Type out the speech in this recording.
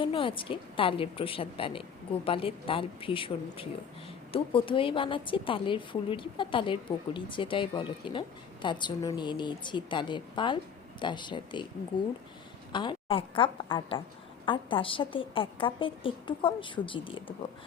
জন্য আজকে তালের প্রসাদ বানাই। গোপালের তাল ভীষণ প্রিয়। তো প্রথমেই বানাচ্ছি তালের ফুলুরি বা তালের পকোড়ি, যেটাই বলো কিনা। তার জন্য নিয়ে নিয়েছি তালের পাল্প, তার সাথে গুড় আর 1 কাপ আটা, আর তার সাথে 1 কাপের একটু কম সুজি দিয়ে দেবো।